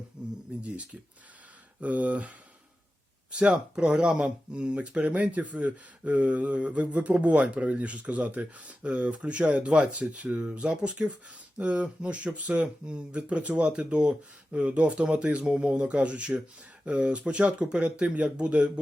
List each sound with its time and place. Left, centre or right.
0.2 s a sound: centre
1.8 s speech: right
3.3 s speech: right